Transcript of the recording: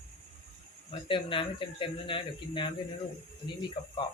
มาเติมน้ำให้เต็มๆแล้วนะ เดี๋ยวกินน้ำด้วยนะลูกวันนี้มีกรอบๆ